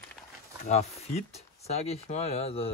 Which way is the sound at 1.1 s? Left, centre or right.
Left.